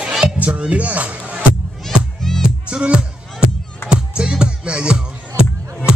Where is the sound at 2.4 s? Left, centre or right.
Centre.